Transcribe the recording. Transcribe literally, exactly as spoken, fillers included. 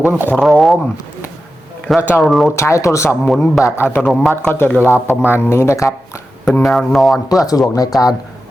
Google Chrome แล้วจะใช้โทรศัพท์หมุนแบบอัตโนมัติก็จะราวประมาณนี้นะครับ เป็นแนวนอนเพื่อสะดวกในการ